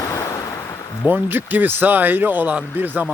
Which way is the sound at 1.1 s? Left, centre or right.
Right.